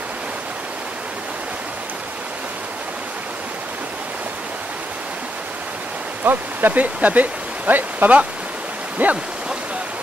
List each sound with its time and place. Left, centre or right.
6.2 s speech: right
9.0 s stream: right